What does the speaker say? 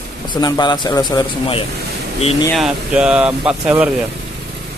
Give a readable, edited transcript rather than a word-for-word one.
Pesanan para seller-seller semua ya. Ini ada 4 seller ya.